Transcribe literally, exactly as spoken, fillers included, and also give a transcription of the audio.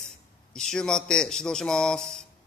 一周回って始動します。